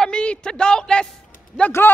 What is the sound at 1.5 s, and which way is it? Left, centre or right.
Speech, centre.